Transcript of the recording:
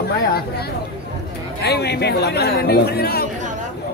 Mấy à? Alo.